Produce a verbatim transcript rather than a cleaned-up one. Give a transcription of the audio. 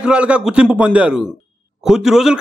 నాయకురాలుగా గుర్తింపు పొందారు. కొద్ది రోజుల